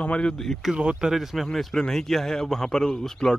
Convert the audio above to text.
हमारी जो 2172 है जिसमें हमने स्प्रे नहीं किया है, अब वहाँ पर उस प्लॉट।